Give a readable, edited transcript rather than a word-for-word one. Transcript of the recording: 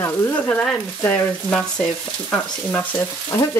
Now look at them. They're massive, absolutely massive. I hope